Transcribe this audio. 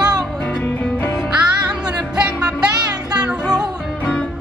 I'm gonna pack my bags down the road.